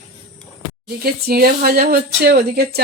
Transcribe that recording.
এদিকে চিঁড়ে ভাজা হচ্ছে, ওদিকে।